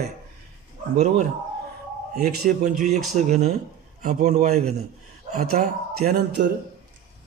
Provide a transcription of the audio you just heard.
बरोबर, 125 एक्स घन अपॉन वाय घन. आता त्यानंतर.